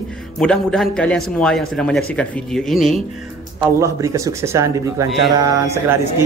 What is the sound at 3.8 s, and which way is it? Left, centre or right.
Speech, centre.